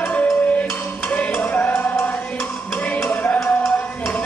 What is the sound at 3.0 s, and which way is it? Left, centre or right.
Music, left.